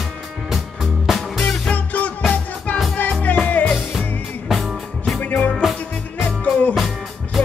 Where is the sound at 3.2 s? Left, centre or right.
Left.